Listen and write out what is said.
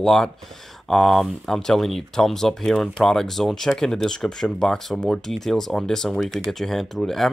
Lot. I'm telling you, thumbs up here on Product Zone. Check in the description box for more details on this and where you could get your hand through the